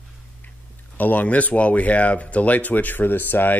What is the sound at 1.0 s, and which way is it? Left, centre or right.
Speech, left.